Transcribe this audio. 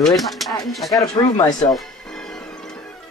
It. I gotta prove myself.